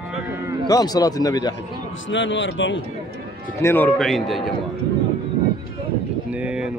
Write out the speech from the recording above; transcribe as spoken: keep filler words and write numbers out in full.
كم صلاة النبي ده يا حاج؟ اثنين وأربعون. اثنين وأربعين ده يا جماعة. اثنين.